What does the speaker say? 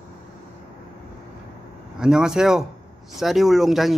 안녕하세요. 싸리울 농장이.